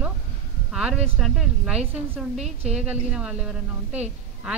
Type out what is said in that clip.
Harvest అంటే licence ఉండి చేయగలిగిన వాళ్ళు ఎవరైనా ఉంటే.